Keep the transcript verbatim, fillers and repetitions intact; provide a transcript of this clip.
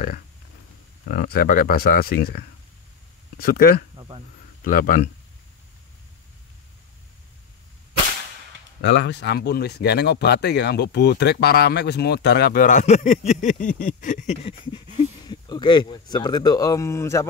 Ya. Saya pakai bahasa asing saya. Shoot ke? delapan. delapan. Alah wis ampun wis, gak eneng obate iki mbok bodrek paramek wis modar kabeh ora. Oke, seperti itu Om siapa?